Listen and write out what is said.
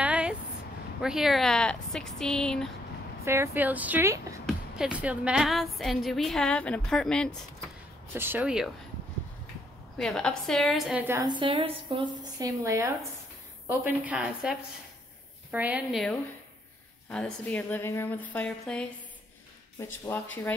Guys, we're here at 16 Fairfield Street, Pittsfield, Mass, and do we have an apartment to show you? We have an upstairs and a downstairs, both same layouts, open concept, brand new. This would be your living room with a fireplace, which walks you right